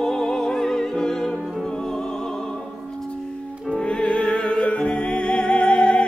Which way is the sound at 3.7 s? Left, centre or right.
Centre.